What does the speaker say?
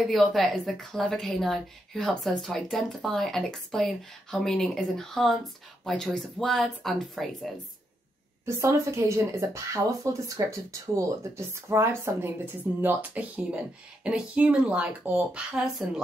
The author is the clever canine who helps us to identify and explain how meaning is enhanced by choice of words and phrases. Personification is a powerful descriptive tool that describes something that is not a human in a human-like or person-like.